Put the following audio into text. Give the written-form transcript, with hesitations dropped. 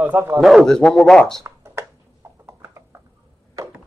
No, it's not the last No, there's one more box.